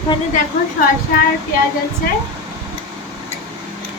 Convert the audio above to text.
এখানে দেখো শসা আর পেঁয়াজ আছে।